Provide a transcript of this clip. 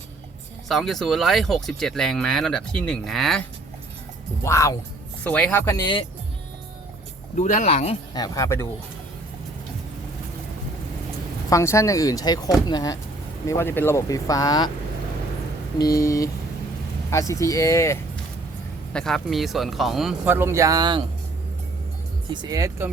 2.0 167 แรงม้าลำดับที่ 1 นะ ว้าว สวยครับคันนี้ ดูด้านหลังพาไปดู ฟังก์ชันอย่างอื่นใช้ครบนะฮะ ไม่ว่าจะเป็นระบบไฟฟ้า มี RCTA นะครับ มีส่วนของวัดลมยาง TCS ก็